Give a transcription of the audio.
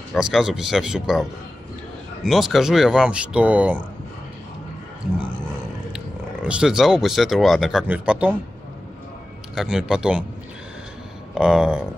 Рассказываю про себя всю правду. Но скажу я вам, что это за область, это ладно, как-нибудь потом. Как-нибудь потом.